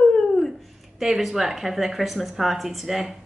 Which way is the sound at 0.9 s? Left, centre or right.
Centre.